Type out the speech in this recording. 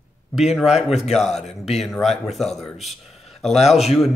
Being right with God and being right with others allows you and